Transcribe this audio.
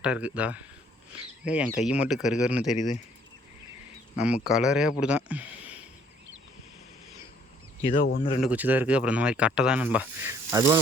இருக்குதா? ஏன் என் கையை மட்டும் கருகருன்னு தெரியுது? நம்ம கலரே அப்படி தான். ஏதோ ஒன்று ரெண்டு குச்சி தான் இருக்குது. அப்புறம் இந்த மாதிரி கட்டை தான் நண்பா. அதுவும்.